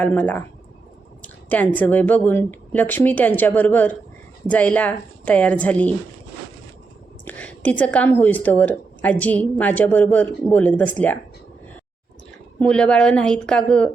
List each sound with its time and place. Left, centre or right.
0.0 s a woman's voice: centre
7.3 s a woman's voice: centre
12.5 s a woman's voice: centre